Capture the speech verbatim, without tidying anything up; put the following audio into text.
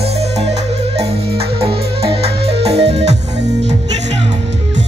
(no speech)